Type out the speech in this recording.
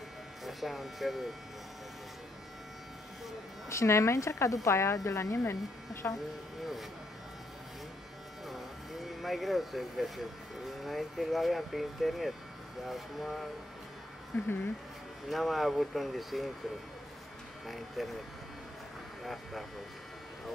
Așa am pierdut. Și n-ai mai încercat după aia de la nimeni? Așa? Nu. Nu, e mai greu să găsesc. Înainte l-aveam pe internet, dar acum n-am mai avut unde să intru la internet. Asta a fost.